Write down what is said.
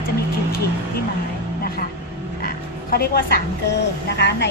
จะมีขีดๆที่ไม้นะคะ เขาเรียกว่าสามเกลอนะคะใน